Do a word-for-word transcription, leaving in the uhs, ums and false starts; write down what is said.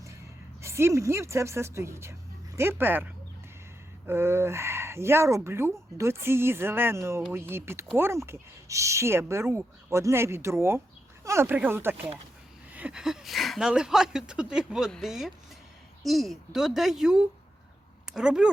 Сім днів це все стоїть. Тепер е, я роблю до цієї зеленої підкормки, ще беру одне відро, ну, наприклад, таке. Наливаю туди води і додаю, роблю.